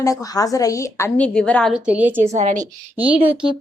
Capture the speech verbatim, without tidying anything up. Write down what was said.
హాజరయ్యి అన్ని వివరాలు తెలియజేశానని, ఈడీకి.